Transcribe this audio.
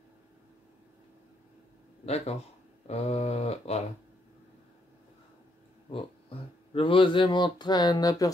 D'accord. Voilà. Bon. Je vous ai montré un aperçu.